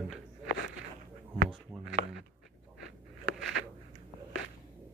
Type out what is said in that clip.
Almost 1 a.m.